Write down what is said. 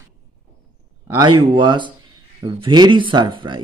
I was very surprised.